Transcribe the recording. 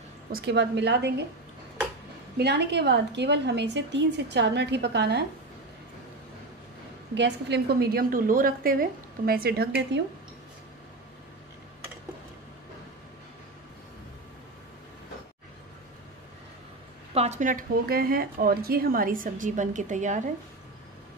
उसके बाद मिला देंगे। मिलाने के बाद केवल हमें इसे 3 से 4 मिनट ही पकाना है। गैस के फ्लेम को medium to low रखते हुए। तो मैं इसे ढक देती हूँ। 5 मिनट हो गए हैं और ये हमारी सब्जी बन के तैयार है।